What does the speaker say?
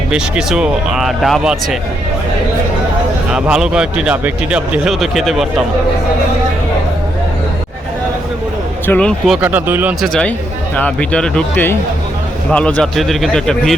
বেশ কিছু ডাব আছে, ভালো কয়েকটি ডাব, একটি ডাব দিলেও তো খেতে পারতাম। চলুন কুয়াকাটা 2 লঞ্চে যাই। ভিতরে ঢুকতেই ভালো যাত্রীদের কিন্তু একটা ভিড়।